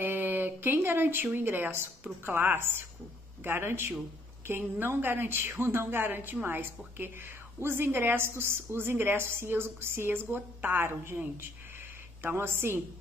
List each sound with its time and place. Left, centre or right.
0.0 s a woman's voice: right